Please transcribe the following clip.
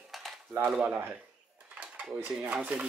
लाल वाला है, तो इसे यहाँ से।